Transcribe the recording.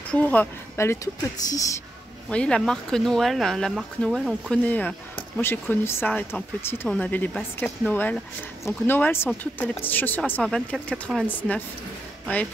Pour les tout petits. Vous voyez la marque Noël, on connaît. Moi j'ai connu ça étant petite, on avait les baskets Noël. Donc Noël sont toutes les petites chaussures, elles sont à 24,99. Ouais,